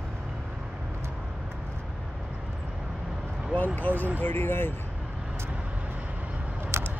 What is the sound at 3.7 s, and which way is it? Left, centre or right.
Vehicle, left.